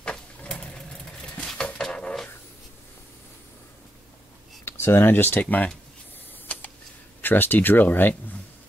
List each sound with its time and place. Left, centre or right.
0.0 s sewing machine: centre
1.4 s dog: centre
4.6 s speech: left
6.4 s a sound: left
7.2 s speech: left